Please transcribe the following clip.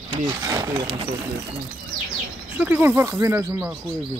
ليس فيه 35. شنو كيكون الفرق بيناتهم أخويا؟